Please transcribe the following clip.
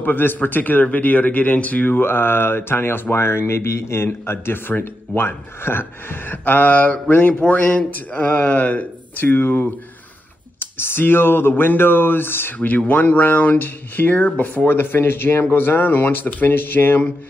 Of this particular video to get into tiny house wiring, maybe in a different one. Really important to seal the windows. We do one round here before the finished jamb goes on, and once the finished jamb